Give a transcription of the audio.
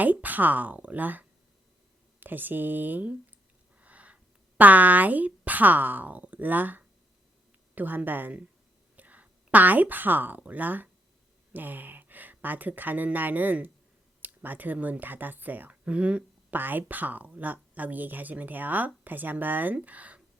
跑了. 다시 白跑了. 또 한 번. 白跑了. 네, 마트 가는 날은 마트 문 닫았어요. 白跑了 라고 얘기하시면 돼요. 다시 한번.